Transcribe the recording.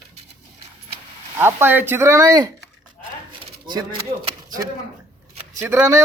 आपा, हे छिद्र नाही, छिद्र नाही.